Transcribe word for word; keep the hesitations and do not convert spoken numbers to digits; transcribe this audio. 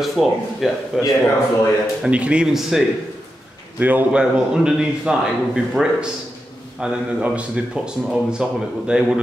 Floor, yeah, first floor. Yeah, Ground floor, yeah. And you can even see the old, where, well, underneath that it would be bricks, and then obviously they put some over the top of it, but they would have.